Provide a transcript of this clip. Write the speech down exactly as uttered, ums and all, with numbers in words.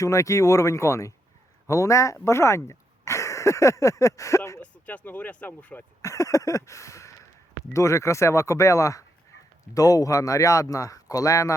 На який уровень коней. Головне — бажання. Сам, чесно говоря, сам у шоці. Дуже красива кобила, довга, нарядна, колена.